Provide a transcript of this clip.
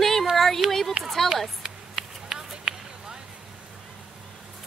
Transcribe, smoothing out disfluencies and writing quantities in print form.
Name, or are you able to tell us?